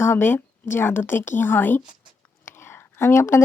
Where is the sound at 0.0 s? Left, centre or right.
Left.